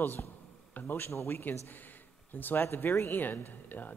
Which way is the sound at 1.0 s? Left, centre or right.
Left.